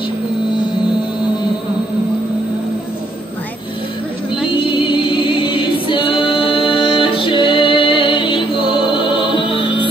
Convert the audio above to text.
Місяченько.